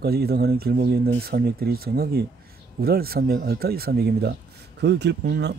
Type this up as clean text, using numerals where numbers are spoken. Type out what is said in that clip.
까지 이동하는 길목에 있는 산맥들이 정확히 우랄 산맥, 알타이 산맥입니다. 그 길뿐